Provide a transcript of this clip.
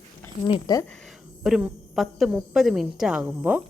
എന്നിട്ട് ഒരു 10-30 മിനിറ്റ് ആകുമ്പോൾ.